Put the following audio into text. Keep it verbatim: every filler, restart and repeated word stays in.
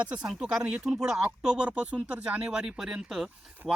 सांगतो, कारण इथून पुढं ऑक्टोबरपासून तर जानेवारीपर्यंत.